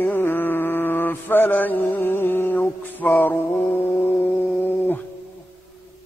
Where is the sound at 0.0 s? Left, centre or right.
Left.